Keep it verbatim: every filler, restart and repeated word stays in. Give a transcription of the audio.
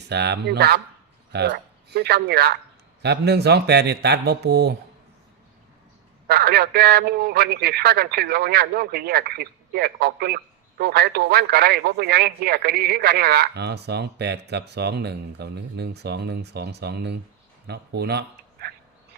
สามเนาะ สี่สาม ครับ ที่ซ้ำนี่ละ ครับหนึ่งสองแปดนี่ตัดบ่ปู ก็แล้วแต่หมู่เพิ่นสิพากันซื้อเอาญาติโยมสิแยกสิแยกออกเป็นตัวไผตัวมันก็ได้บ่เป็นหยังแยกก็ดีคือกันนั่นล่ะ เอาสองแปดกับสองหนึ่งกับหนึ่งสองหนึ่งสองสองหนึ่งเนาะปูเนาะ